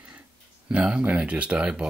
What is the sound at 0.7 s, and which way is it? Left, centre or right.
Speech, right.